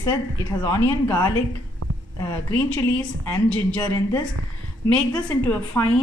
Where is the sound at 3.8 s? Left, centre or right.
Centre.